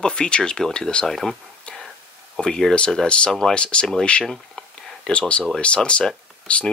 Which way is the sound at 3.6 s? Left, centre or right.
Centre.